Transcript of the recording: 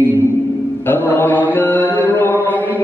الرحمن الرحيم.